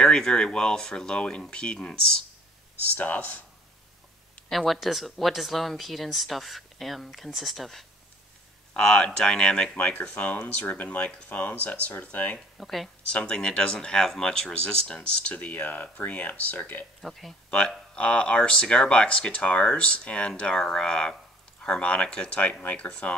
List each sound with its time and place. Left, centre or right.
0.0 s speech: centre
3.0 s speech: left
4.5 s speech: centre
8.7 s speech: centre
10.4 s speech: left
12.5 s speech: centre
13.1 s speech: centre; by 16.8 s left
17.0 s speech: centre
17.5 s speech: centre